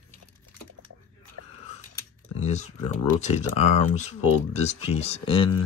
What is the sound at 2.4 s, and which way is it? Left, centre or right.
Speech, left.